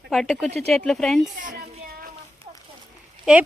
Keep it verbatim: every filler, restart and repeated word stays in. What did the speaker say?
పట్టుకుచ్చు చెట్లు ఫ్రెండ్స్. ఏ.